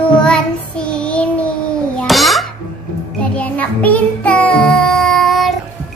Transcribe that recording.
Sini ya. Jadi anak pinter.